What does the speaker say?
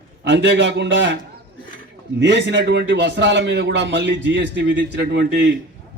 అంతేకాకుండా నేసినటువంటి వస్త్రాల మీద కూడా మళ్ళీ జిఎస్టీ విధించినటువంటి.